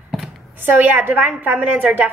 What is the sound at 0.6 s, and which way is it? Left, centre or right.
A woman's voice, right.